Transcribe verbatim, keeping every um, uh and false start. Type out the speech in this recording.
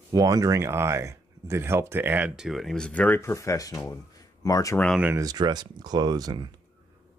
Wandering eye that helped to add to it. And he was very professional and march around in his dress clothes and.